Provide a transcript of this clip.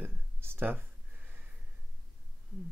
Stuff.